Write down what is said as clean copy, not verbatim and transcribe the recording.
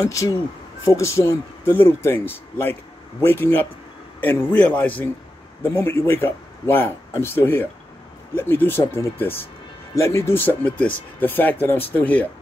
Once you focus on the little things, like waking up and realizing the moment you wake up, wow, I'm still here. Let me do something with this. Let me do something with this. The fact that I'm still here.